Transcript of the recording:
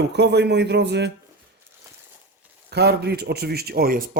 Pudełkowej, moi drodzy. Cartridge oczywiście, o, jest.